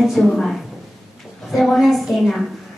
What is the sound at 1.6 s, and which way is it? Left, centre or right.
Speech, centre.